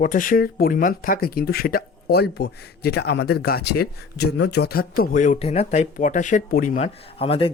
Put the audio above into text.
পটাশের পরিমাণ থাকে, কিন্তু সেটা অল্প, যেটা আমাদের গাছের জন্য যথার্থ হয়ে ওঠে না। তাই পটাশের পরিমাণ আমাদের।